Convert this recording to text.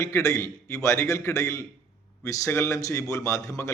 ഈ വരികൾക്കിടയിൽ വിശകലനം ചെയ്യുമ്പോൾ മാധ്യമങ്ങൾ.